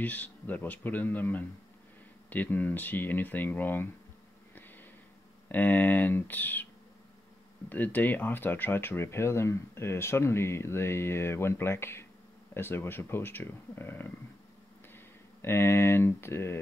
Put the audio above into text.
Grease that was put in them and didn't see anything wrong. And the day after I tried to repair them, suddenly they went black as they were supposed to. And